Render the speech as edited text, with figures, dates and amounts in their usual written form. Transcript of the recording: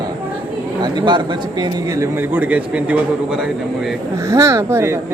आणि ती बार्बरची पेन गेले, म्हणजे गुडघ्याची पेन दिवसभर उभं राहिल्यामुळे. हां, बरोबर.